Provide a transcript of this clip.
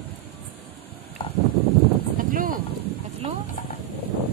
कतलू कतलू।